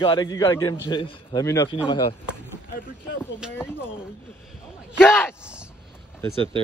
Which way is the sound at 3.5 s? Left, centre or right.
Centre.